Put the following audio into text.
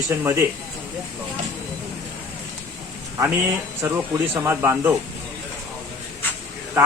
मध्ये आम्ही सर्व कोळी समाज बांधव.